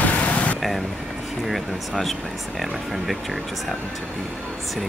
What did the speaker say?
I'm here at the massage place, and my friend Victor just happened to be sitting.